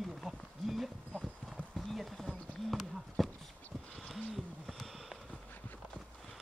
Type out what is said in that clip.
Gier, ha. Gier, gier, ha. Gier.